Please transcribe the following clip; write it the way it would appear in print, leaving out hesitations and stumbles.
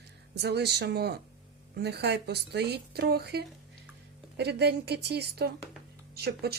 Залишимо, нехай постоїть трохи ріденьке тісто, щоб почало.